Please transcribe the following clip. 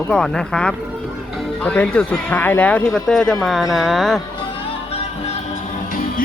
ก่อนนะครับ จะเป็นจุดสุดท้ายแล้วที่บัตเตอร์จะมานะ